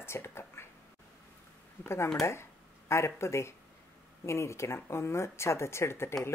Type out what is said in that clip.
അരച്ചെടുക്കാം. അപ്പോൾ നമ്മുടെ അരപ്പ് ദേ ഇങ്ങനെ ഇരിക്കണം. ഒന്ന് ചതച്ചെടുത്തിട്ടേ ഉള്ളൂ.